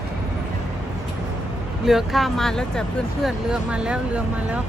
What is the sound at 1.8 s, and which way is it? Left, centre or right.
Speech, centre.